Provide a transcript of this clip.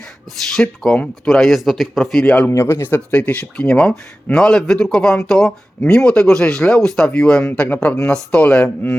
Z szybką, która jest do tych profili aluminiowych. Niestety tutaj tej szybki nie mam, no ale wydrukowałem to, mimo tego, że źle ustawiłem tak naprawdę na stole.